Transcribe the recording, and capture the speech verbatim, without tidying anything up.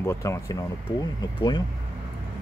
Botão aqui no, no punho, no punho.